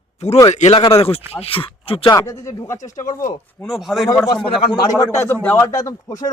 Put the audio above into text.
পুরো এলাকাটা দেখো চুপচাপ। এটাতে যে ঢোকার চেষ্টা করবো কোনোভাবে ঢোকাটা সম্ভব না, কারণ বাড়িঘরটা একদম দেওয়ালটা একদম খসে।